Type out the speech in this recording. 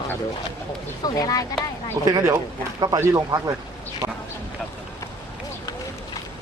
ส่งในไลน์ก็ได้ไลน์ โอเคงั้นเดี๋ยวผมก็ไปที่โรงพักเลย ครับ